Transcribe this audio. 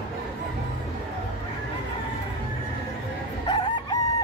(no speech)